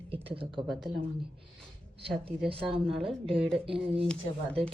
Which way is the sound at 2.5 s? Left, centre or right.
Right.